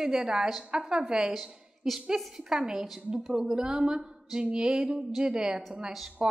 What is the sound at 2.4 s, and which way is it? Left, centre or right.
Speech, centre.